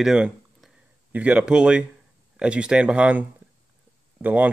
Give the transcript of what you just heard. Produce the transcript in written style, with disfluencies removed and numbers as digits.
You doing? You've got a pulley as you stand behind the laundry.